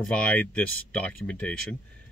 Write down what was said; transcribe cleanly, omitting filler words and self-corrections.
Provide this documentation.